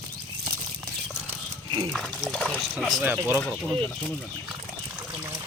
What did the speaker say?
Borok rok.